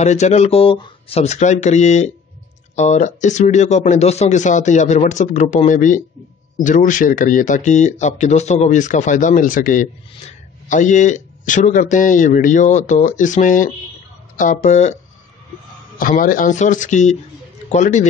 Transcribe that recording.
हमारे चैनल को सब्सक्राइब करिए और इस वीडियो को अपने दोस्तों के साथ या फिर व्हाट्सएप ग्रुपों में भी ज़रूर शेयर करिए ताकि आपके दोस्तों को भी इसका फ़ायदा मिल सके। आइए शुरू करते हैं ये वीडियो। तो इसमें आप हमारे आंसर्स की क्वालिटी।